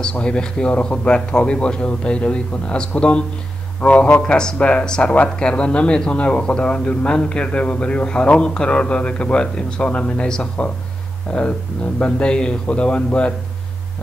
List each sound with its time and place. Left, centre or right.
0.1 s a man's voice: centre